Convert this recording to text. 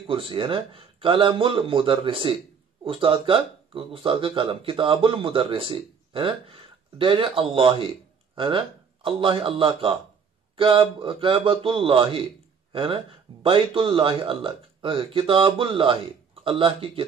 कुर्सी, है ना। कलमुल मुदर्रिसी, उस्ताद का कलम। किताबुल मुदर्रिसी, है ना। डैश अल्लाही, है ना, अल्लाह अल्लाह का। काबतुल्लाही, है ना, बैतुल्लाही अल्लाह, किताबुल्लाही अल्लाह की।